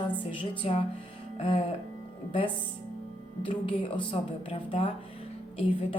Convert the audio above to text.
Szansy życia bez drugiej osoby, prawda? I wydaje